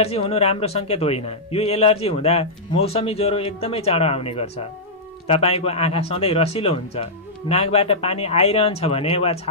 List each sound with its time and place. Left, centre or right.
0.0 s speech: left